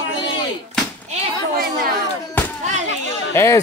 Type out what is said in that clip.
Eso.